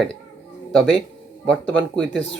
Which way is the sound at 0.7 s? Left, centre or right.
Centre.